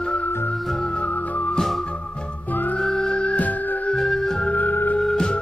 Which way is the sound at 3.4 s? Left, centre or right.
Left.